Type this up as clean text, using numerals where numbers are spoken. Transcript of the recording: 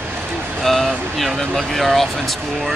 Then luckily our offense scored.